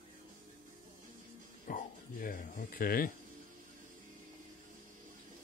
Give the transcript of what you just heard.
Oh, yeah, okay.